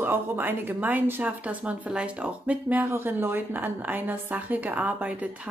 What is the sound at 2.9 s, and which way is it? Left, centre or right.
Speech, right.